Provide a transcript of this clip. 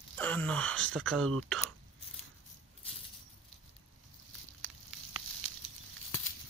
Ah no, staccato tutto.